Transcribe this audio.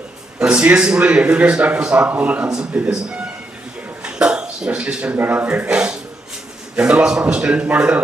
CHC ಗಳಿಗೆ MBBS doctor ಸಾಕು ಅನ್ನೋ ಕಾನ್ಸೆಪ್ಟ್ ಇದೆ ಸರ್. ಸ್ಪೆಷಲಿಸ್ಟ್ ಬೇಡ ಅಂತ ಹೇಳ್ತಾರೆ. General hospital strength ಮಾಡಿದ್ರೆ.